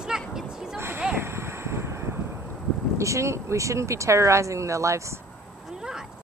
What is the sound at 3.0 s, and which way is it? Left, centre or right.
Speech, right.